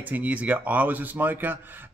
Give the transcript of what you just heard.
18 years ago, I was a smoker.